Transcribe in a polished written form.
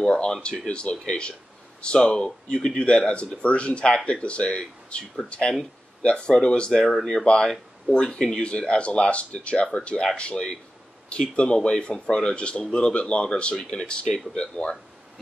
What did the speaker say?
Onto his location. So you could do that as a diversion tactic to say, to pretend that Frodo is there or nearby, or you can use it as a last-ditch effort to actually keep them away from Frodo just a little bit longer so he can escape a bit more.